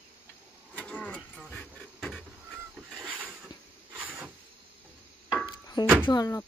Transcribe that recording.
Hu tsuag los.